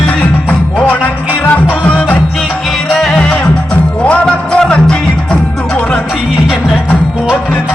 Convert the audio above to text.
உனக்கிறப்பு வச்சிக்கிறேன். ஓல குறத்தி குண்டு குறத்தி என்ன கோத்து.